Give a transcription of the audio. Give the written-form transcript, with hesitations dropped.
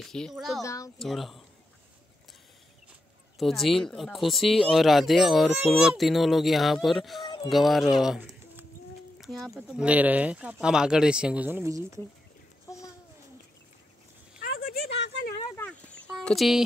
देखिए थोड़ा। तो झील, खुशी और राधे और फुलवत तीनों लोग यहाँ पर गवार यहाँ पर तो ले रहे हैं। हम आगे बीजी तो कुची।